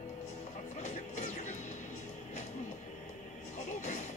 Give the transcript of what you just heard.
竜巻旋風脚波動拳。